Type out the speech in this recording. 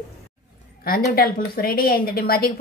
కందుంటల పులుసు రెడీ అయిందండి. మజ్జిగ.